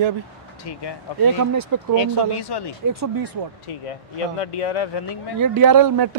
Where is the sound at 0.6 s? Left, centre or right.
Left.